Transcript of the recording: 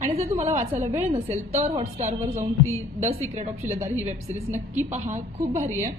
आणि जर तुम्हाला वाचायला वेळ नसेल तर हॉटस्टारवर जाऊन ती the secret of Shiledar he web series नक्की पहा, खूप भारी आहे.